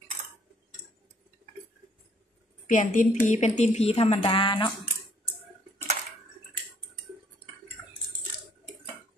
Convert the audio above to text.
ປ່ຽນຕີນຜີເປັນຕີນຜີທຳມະດາເນາະ.